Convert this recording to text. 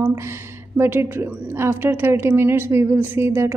But after 30 minutes we will see that.